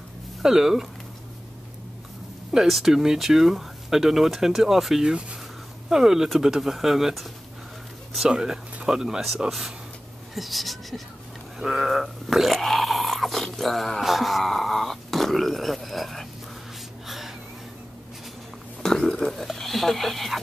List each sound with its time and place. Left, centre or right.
0.4 s speech: centre
2.5 s speech: centre
5.0 s speech: centre
8.3 s speech: centre
11.5 s grunt: centre
14.0 s speech: centre
18.8 s speech: centre